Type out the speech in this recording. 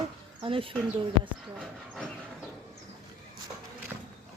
অনেক সুন্দর গাছটা।